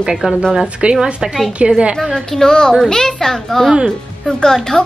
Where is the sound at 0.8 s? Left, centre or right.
Right.